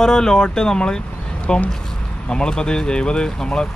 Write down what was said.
ഓരോ ലോട്ട് നമ്മളിപ്പോൾ അത് 70 നമ്മളെ.